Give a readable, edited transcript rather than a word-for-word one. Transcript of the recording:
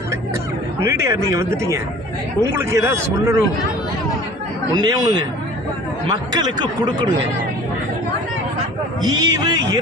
Media நீங்கள் வந்துட்டீங்க, உங்களுக்கு ஏதாவது சொல்லணும். ஒன்றே ஒன்றுங்க, மக்களுக்கு கொடுக்கணுங்க. ஈவு.